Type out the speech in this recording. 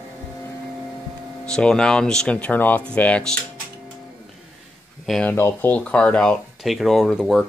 So now I'm just going to turn off the VAX, and I'll pull the card out, take it over to the work.